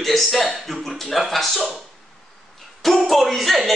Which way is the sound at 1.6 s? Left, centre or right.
Centre.